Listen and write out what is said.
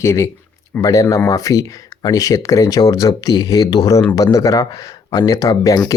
केले. बड्यांना माफी आणि शेतकऱ्यांच्यावर जप्ती हे धोरण बंद करा, अन्यथा बँकेत.